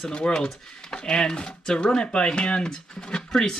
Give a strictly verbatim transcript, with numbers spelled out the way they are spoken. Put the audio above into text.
In the world. And to run it by hand, pretty